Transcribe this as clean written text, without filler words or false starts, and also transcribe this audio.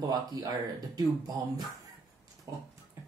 Kawaki are the two bomb.